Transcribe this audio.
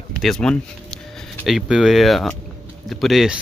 This one, you put